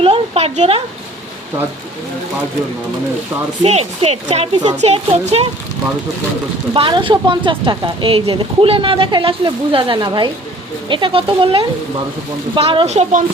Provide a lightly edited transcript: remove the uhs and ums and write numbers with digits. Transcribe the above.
পাঁচ জোড়া? 4, 5 জন না, মানে 4 পিস। সেট, 4 পিসের সেট হচ্ছে 1250 টাকা। 1250 টাকা। এই যে খুলে না দেখাইলে আসলে বোঝা যায় না ভাই। এটা কত বললেন? 1250। 1250।